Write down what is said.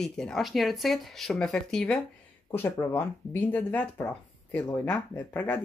Është një recetë shumë efektive, kush e provon, bindet vetë pra. Fillojna me përgatitjen.